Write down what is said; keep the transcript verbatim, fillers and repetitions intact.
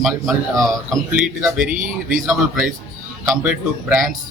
కంప్లీట్గా very reasonable price compare to brands.